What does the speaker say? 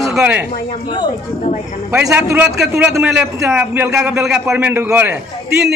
गरेँ, पैसा तुरन्तको तुरन्त मैले बेलुकाको बेलुका पेमेन्ट गरेँ। 3।